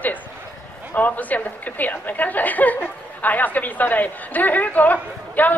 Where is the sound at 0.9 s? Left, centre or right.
Centre.